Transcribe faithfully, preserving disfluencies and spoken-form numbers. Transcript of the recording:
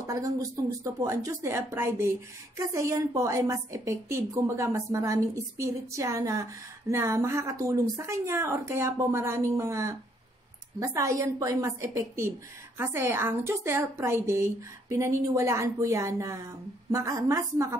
Talagang gustong-gusto po ang Tuesday at Friday kasi yan po ay mas effective. Kumbaga, mas maraming spirit siya na, na makakatulong sa kanya or kaya po maraming mga, basta yan po ay mas effective. Kasi ang Tuesday at Friday, pinaniniwalaan po yan na maka, mas maka